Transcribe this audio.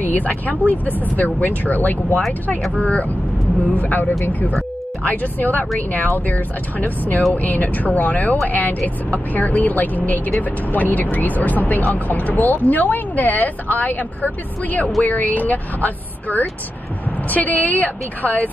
I can't believe this is their winter. Like, why did I ever move out of Vancouver? I just know that right now there's a ton of snow in Toronto and it's apparently like negative 20 degrees or something uncomfortable. Knowing this, I am purposely wearing a skirt today because